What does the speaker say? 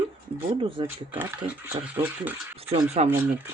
Буду запікати картоплю в цьому самому.